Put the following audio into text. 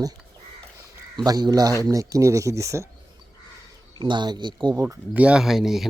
বাকিগুলা এমনি কিনে রেখে দিছে, না কবর দেওয়া হয়নি এখানে।